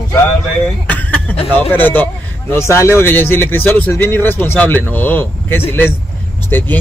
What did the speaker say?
Irresponsable. No, pero no sale porque yo decirle, Cristóbal, usted es bien irresponsable. No, que decirles, usted es bien.